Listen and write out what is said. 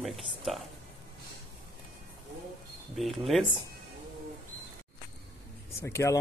Como é que está? Beleza? Isso aqui é a